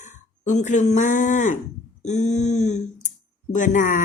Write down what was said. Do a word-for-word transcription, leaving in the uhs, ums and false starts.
อึมครึมมาก อืม เบื่อหน่าย